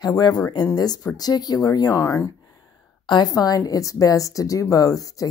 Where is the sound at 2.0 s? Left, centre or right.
Left.